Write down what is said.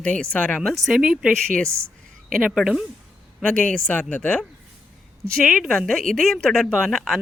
சாராமல் semi precious எனப்படும் வகையை சார்ந்தது. ஜேட் வந்து இதயம் தொடர்பான